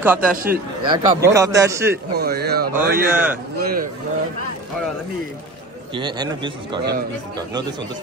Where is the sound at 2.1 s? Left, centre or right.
Right.